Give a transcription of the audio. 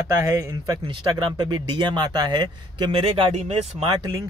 आता है, in fact Instagram पे भी डीएम आता है कि मेरे गाड़ी में स्मार्ट लिंक।